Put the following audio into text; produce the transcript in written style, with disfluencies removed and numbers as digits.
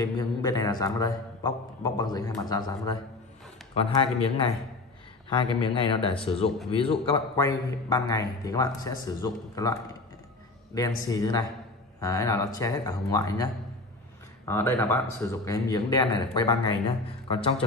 Cái miếng bên này là dán vào đây, bóc bóc băng dính hai mặt ra dán vào đây. Còn hai cái miếng này là để sử dụng, ví dụ các bạn quay ban ngày thì các bạn sẽ sử dụng cái loại đen xì như này. Đấy là nó che hết cả hồng ngoại nhá. Đây là bạn sử dụng cái miếng đen này để quay ban ngày nhá. Còn trong trường